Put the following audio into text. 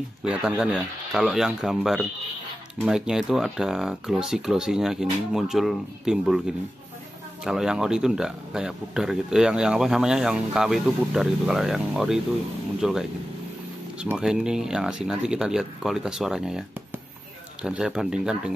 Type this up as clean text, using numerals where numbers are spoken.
Kelihatan kan ya? Kalau yang gambar mic-nya itu ada glossy-glossinya gini, muncul timbul gini. Kalau yang ori itu ndak, kayak pudar gitu. Yang apa namanya? Yang KW itu pudar gitu. Kalau yang ori itu muncul kayak gini. Semoga ini yang asli. Nanti kita lihat kualitas suaranya ya. Dan saya bandingkan dengan